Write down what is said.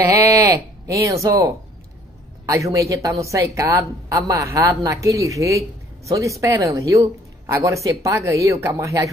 É, Enzo, a jumentinha tá no cercado, amarrado naquele jeito, só lhe esperando, viu? Agora você paga eu que amarrei a